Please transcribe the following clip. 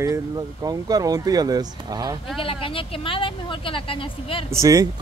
Con un cuervo, un tío les. Ajá. Es que la caña quemada es mejor que la caña así verde. Sí.